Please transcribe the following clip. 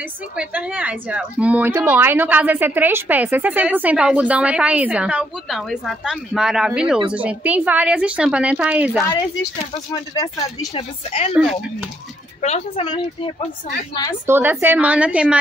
R$ 50 já. Muito bom. Aí, no caso, esse é três peças. Esse é 100% algodão, é, Thaísa? 100% algodão, exatamente. Maravilhoso, gente. Tem várias estampas, né, Thaísa? Várias estampas, uma diversidade de estampas enorme. Próxima semana a gente tem reposição de mais Toda semana tem mais.